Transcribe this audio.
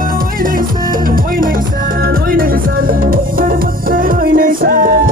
O'ynaysan, o'ynaysan, o'ynaysan, o'tir o'tir o'ynaysan.